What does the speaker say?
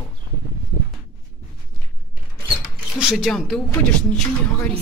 Слушай, Диан, ты уходишь, ничего не говори.